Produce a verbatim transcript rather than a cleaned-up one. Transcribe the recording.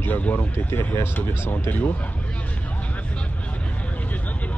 De agora um T T R S da versão anterior.